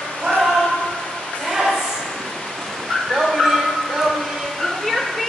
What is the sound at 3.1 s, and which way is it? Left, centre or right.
Bow-wow, centre.